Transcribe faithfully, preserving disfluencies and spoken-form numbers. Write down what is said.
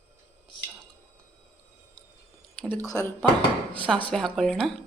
ಇದಕ್ಕೆ ಸ್ವಲ್ಪ ಸಾಸಿವೆ ಹಾಕೊಳ್ಳೋಣ.